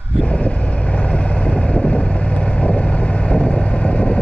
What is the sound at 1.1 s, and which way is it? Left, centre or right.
Vehicle, left.